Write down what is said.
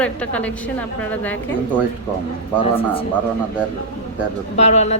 একটা কালেকশন আপনারা দেখেন। কিন্তু ওয়েট কম, 12 আনা, 12 আনা 1.5 রত্তি। 12 আনা।